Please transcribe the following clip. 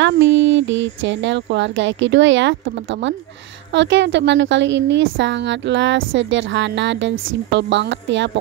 Kami di channel Keluarga Eki 2 ya teman-teman. Oke, untuk menu kali ini sangatlah sederhana dan simple banget ya.